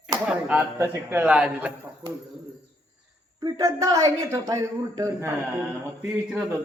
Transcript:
आता शिकळला आजीला. पीठच दळाय नेत होता उलट. हा, मग ती विचारत होती.